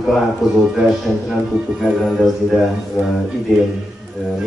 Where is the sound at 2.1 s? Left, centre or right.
Centre.